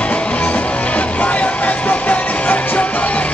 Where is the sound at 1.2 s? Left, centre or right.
Left.